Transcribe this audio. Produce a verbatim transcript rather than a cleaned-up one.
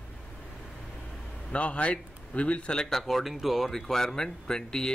Now height we will select according to our requirement, twenty-eight.